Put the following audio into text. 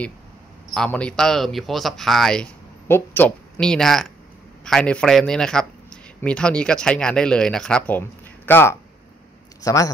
มอนิเตอร์มี power supply ปุ๊บจบนี่นะฮะ ภายในเฟรมนี้นะครับ มีเท่านี้ก็ใช้งานได้เลยนะครับผมก็ สามารถ